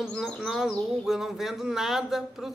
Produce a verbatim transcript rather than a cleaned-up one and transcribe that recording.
Não, não alugo, eu não vendo nada pro